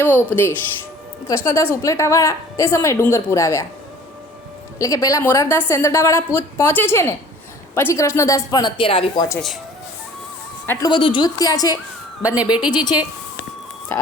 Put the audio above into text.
ઉપદેશ. કૃષ્ણદાસ ઉપલેટાવાળા તે સમયે ડુંગરપુર આવ્યા. એટલે કે પહેલાં મોરારદાસ સેંદરડાવાળા પહોંચે છે ને, પછી કૃષ્ણદાસ પણ અત્યારે આવી પહોંચે છે. આટલું બધું જૂથ ત્યાં છે, બંને બેટીજી છે.